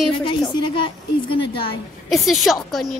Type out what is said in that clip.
You see that guy? He's gonna die. It's a shotgun, you